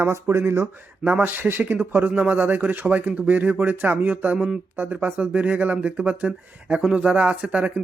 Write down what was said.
নামাজ পড়ে নিল। নামাজ শেষে কিন্তু ফরজ নামাজ আদায় করে সবাই কিন্তু বের হয়ে পড়েছে। আমিও তেমন তাদের পাশ পাশ বের হয়ে গেলাম। দেখতে পাচ্ছেন এখনো যারা আছে তারা কিন্তু।